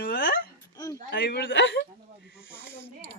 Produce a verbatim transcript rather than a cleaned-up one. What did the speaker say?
నువ్వు అవి ఇప్పుడు.